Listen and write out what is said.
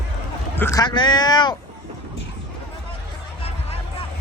คึกคักแล้ว